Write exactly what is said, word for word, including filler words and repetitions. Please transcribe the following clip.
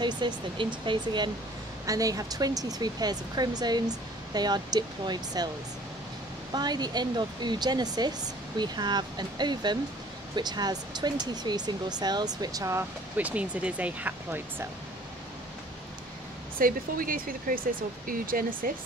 Mitosis, then interphase again, and they have twenty-three pairs of chromosomes. They are diploid cells. By the end of oogenesis, we have an ovum which has twenty-three single cells, which are which means it is a haploid cell. So before we go through the process of oogenesis,